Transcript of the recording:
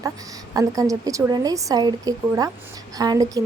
అందుకని చెప్పి చూడండి సైడ్కి కూడా హ్యాండ్ కింద.